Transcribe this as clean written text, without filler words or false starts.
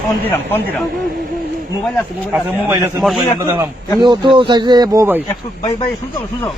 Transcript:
Phone দিলাম, phone দিলাম। Mobile আছে, মোবাইল আছে, মোবাইল আছে, মোবাইল আমরা দেখলাম। তুমি অত সাইডে বউ ভাই। একটু ভাই, ভাই, সুযোগ, সুযোগ।